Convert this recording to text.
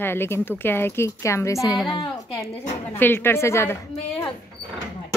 है, लेकिन तू क्या है कि कैमरे से नहीं बनाना, कैमरे से नहीं बनाती, फिल्टर से ज़्यादा। मेरे।